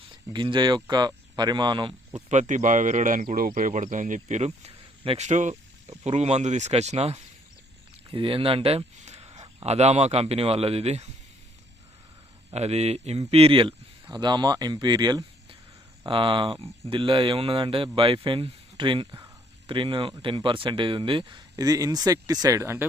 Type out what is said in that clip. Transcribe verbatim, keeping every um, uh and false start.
గింజ యొక్క పరిమాణం, ఉత్పత్తి బాగా పెరగడానికి కూడా ఉపయోగపడుతుందని చెప్పారు. నెక్స్ట్ పురుగు మందు తీసుకొచ్చిన. ఇది ఏంటంటే అదామా కంపెనీ వాళ్ళది ఇది. అది ఇంపీరియల్, అదామా ఇంపీరియల్. దీనిలో ఏమున్నదంటే బైఫెన్ ట్రిన్ త్రిన్ టెన్ పర్సెంటేజ్ ఉంది. ఇది ఇన్సెక్టిసైడ్ అంటే.